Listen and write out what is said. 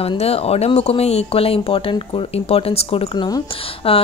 வந்து உடம்புக்குமே ஈக்குவலாக இம்பார்ட்டன்ஸ் கொடுக்கணும்.